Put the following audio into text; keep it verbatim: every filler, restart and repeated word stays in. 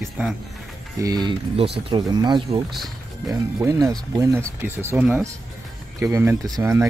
Están eh, los otros de Matchbox. Vean, buenas, buenas piecezonas que obviamente se van a